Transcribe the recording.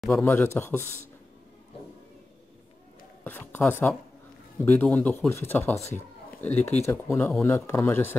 برمجة تخص الفقاسة بدون دخول في تفاصيل لكي تكون هناك برمجة.